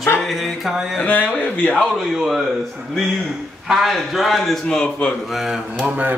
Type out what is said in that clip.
Dreadhead Kanye. Man, we'll be out on your ass. Leave you high and dry in this motherfucker. Man, one man.